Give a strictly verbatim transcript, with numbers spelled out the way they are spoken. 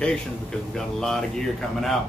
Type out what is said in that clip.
Because we've got a lot of gear coming out.